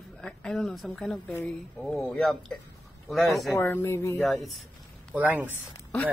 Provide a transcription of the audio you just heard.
I don't know, some kind of berry. Oh, yeah. Ulai ase. Or maybe. Yeah, it's orange.